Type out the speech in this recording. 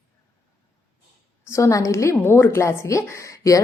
so ನಾನಿಲ್ಲಿ 3 ಗ್ಲಾಸಿಗೆ